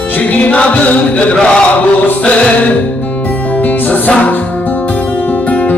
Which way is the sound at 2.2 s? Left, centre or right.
Left.